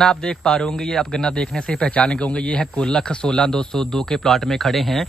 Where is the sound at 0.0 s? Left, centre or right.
Centre.